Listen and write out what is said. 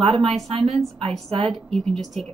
Lot of my assignments, I said you can just take a